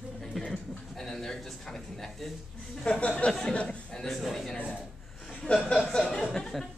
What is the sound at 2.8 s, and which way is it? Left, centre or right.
Speech, left.